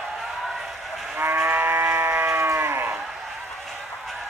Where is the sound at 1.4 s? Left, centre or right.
Right.